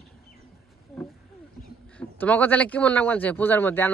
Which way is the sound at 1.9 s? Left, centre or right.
Centre.